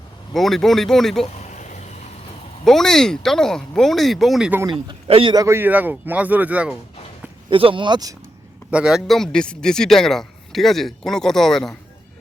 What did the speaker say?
বৌনি বৌনি বৌনি বৌনি টানো, বৌনি বৌনি বৌনি। এই যে দেখো, এই যে দেখো মাছ ধরেছে, দেখো এসব মাছ দেখো, একদম দেশি ট্যাংরা, ঠিক আছে, কোনো কথা হবে না।